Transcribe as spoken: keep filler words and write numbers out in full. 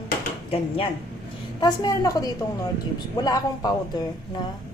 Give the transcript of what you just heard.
Ganyan. Tapos meron ako ditong Knorr cubes. Wala akong powder na.